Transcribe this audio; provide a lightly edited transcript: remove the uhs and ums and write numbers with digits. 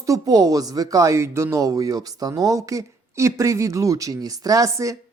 Поступово звикають до нової обстановки і при відлученні стреси.